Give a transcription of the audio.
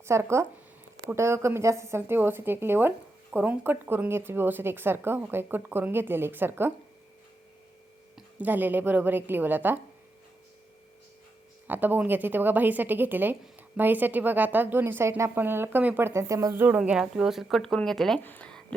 सारखं कुठं कमी जास्त असेल ते व्यवस्थित एक लेवल करून कट करून घ्यायचं व्यवस्थित एकसारखं. हो, काही कट करून घेतलेलं एकसारखं झालेलं आहे बरोबर एक लेवल. आता आता बघून घ्यायचं. इथे बघा बाहीसाठी घेतलेलं आहे. बाहीसाठी बघा आता दोन्ही साईडने आपल्याला कमी पडते, त्यामुळे जोडून घेणार. व्यवस्थित कट करून घेतलेलं आहे.